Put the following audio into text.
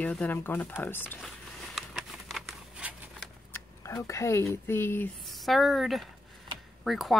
That I'm going to post. Okay, the third requirement.